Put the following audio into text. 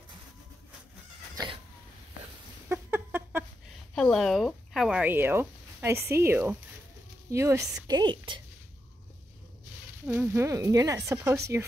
Hello, how are you? I see you. You escaped. Mm-hmm. You're not supposed to, your